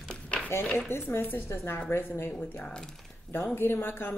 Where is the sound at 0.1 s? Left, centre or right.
Centre.